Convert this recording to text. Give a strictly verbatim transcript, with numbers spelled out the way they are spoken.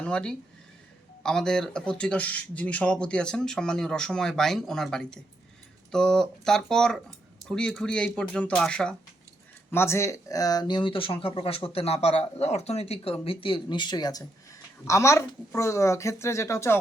জানুয়ারি আমাদের পত্রিকার যিনি সভাপতি আছেন সম্মানীয় রসময় বাইন, ওনার বাড়িতে। তো তারপর খুঁড়িয়ে খুঁড়িয়ে এই পর্যন্ত আসা, মাঝে নিয়মিত সংখ্যা প্রকাশ করতে না পারা, অর্থনৈতিক ভিত্তি নিশ্চয়ই আছে। আমার ক্ষেত্রে যেটা হচ্ছে।